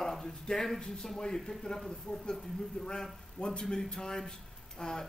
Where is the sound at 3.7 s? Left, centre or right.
Centre.